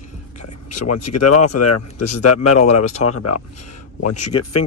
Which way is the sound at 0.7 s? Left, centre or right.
Left.